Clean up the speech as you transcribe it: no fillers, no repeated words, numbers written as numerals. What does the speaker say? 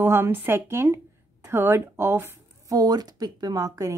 तो हम second, third और फोर्थ पिक पे मार्क करेंगे।